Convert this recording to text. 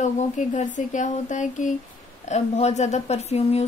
लोगों के घर से क्या होता है कि बहुत ज़्यादा परफ्यूम यूज।